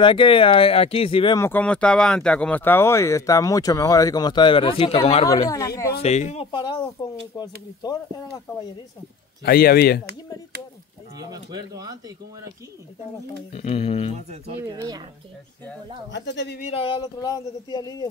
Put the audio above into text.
Verdad que aquí si vemos cómo estaba antes a cómo está hoy, está mucho mejor así como está de verdecito con árboles. Sí. Estuvimos parados con el suscriptor, eran las caballerizas. Ahí había. Allí merito eran. Ahí yo me acuerdo antes y cómo era aquí. Ahí estaban las caballerizas. Sí, vivía aquí. Antes de vivir allá al otro lado donde tía Lidia.